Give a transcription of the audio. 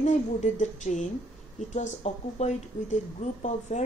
When I boarded the train, it was occupied with a group of very